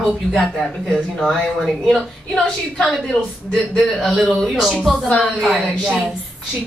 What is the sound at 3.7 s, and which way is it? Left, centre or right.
Speech, centre.